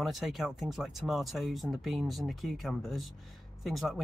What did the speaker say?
I take out things like tomatoes and the beans and the cucumbers, things like when